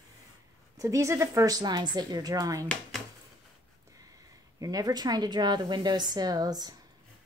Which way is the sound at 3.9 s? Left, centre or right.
Centre.